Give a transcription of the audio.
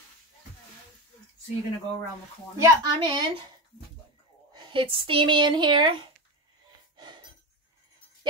So you're gonna go around the corner? Yeah, I'm in. It's steamy in here.